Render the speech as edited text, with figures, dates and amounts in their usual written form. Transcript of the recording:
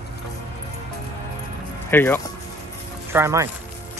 Here you go. Try mine.